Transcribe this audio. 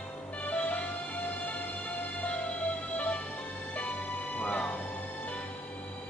Wow.